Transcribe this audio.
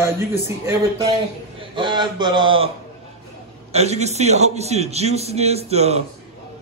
You can see everything, guys, but as you can see, I hope you see the juiciness, the